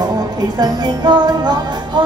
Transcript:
我，其實亦愛我。